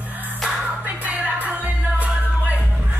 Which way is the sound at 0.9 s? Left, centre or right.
Right.